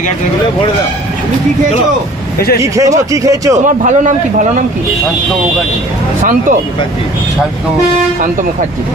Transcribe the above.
কি খেয়েছো? কি খেয়েছো? তোমার ভালো নাম কি? ভালো নাম কি? শান্ত মুখার্জি। শান্ত। শান্ত মুখার্জি।